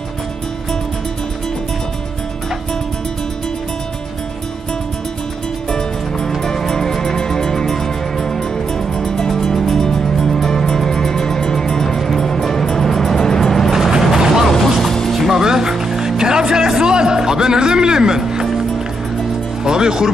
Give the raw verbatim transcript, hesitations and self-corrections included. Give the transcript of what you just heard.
Kim abi? Kerem şerefsiz ulan! Abi nereden bileyim ben? Abi kurban.